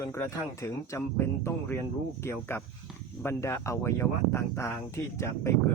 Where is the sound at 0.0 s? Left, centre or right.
Left.